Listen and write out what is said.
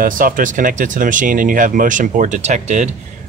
Software is connected to the machine and you have MotionBoard detected.